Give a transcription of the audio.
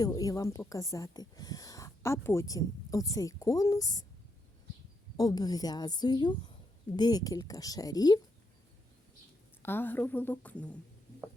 І вам показати. А потім оцей конус обв'язую декілька шарів агроволокном.